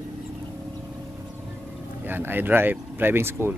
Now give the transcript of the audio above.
Yan, I drive, driving school.